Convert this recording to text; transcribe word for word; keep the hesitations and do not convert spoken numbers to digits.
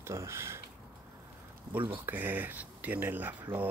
Estos bulbos que tienen la flor.